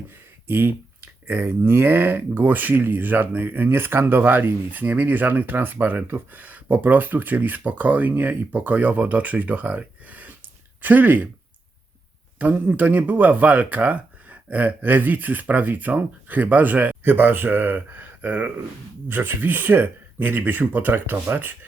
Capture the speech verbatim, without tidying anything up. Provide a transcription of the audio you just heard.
I nie głosili żadnych, nie skandowali nic, nie mieli żadnych transparentów, po prostu chcieli spokojnie i pokojowo dotrzeć do hali. Czyli to, to nie była walka lewicy z prawicą, chyba że, chyba że rzeczywiście mielibyśmy potraktować.